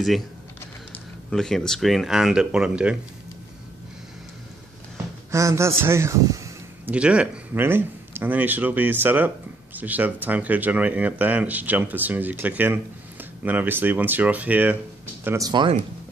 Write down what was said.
Easy. I'm looking at the screen and at what I'm doing. And that's how you do it, really. And then you should all be set up. So you should have the timecode generating up there, and it should jump as soon as you click in. And then obviously once you're off here, then it's fine.